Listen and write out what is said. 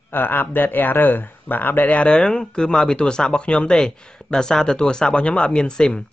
Update error។ បាទ update error ហ្នឹងគឺមកពីទូរស័ព្ទរបស់ខ្ញុំទេដោយសារតែទូរស័ព្ទរបស់ខ្ញុំអត់មាន SIM។